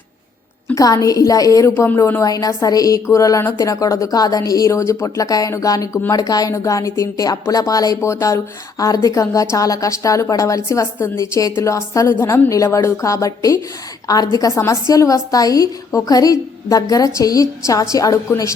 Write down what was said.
కానీ ఇలా ఏ రూపంలోనూ అయినా సరే ఈ కూరలను తినకూడదు. కాదని ఈరోజు పొట్లకాయను కానీ గుమ్మడికాయను కానీ తింటే అప్పుల పాలైపోతారు. ఆర్థికంగా చాలా కష్టాలు పడవలసి వస్తుంది. చేతిలో అస్సలు ధనం నిలవడు. కాబట్టి ఆర్థిక సమస్యలు వస్తాయి. ఒకరి దగ్గర చెయ్యి చాచి అడుక్కునే.